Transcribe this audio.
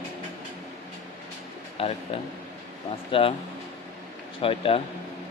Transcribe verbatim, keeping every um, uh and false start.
আরেকটা, পাঁচটা, ছয়টা।